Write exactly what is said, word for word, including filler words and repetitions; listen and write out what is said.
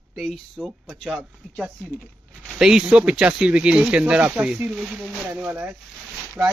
तेईस सौ पचास पिचासी रुपये, तेईस सौ पिचासी रुपए की रेंज के अंदर आपको ये रुपए की रेंज में रहने वाला है।